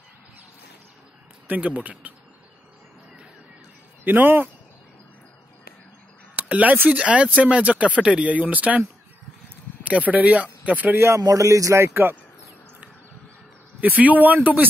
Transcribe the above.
Think about it. You know, life is as same as a cafeteria, you understand? Cafeteria model is like, if you want to be